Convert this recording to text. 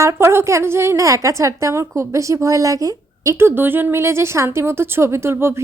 তারপরেও কেন জানি না একা ছাড়তে আমার খুব বেশি ভয় লাগে। একটু দুজন মিলে যে শান্তি মতো ছবি তুলবো,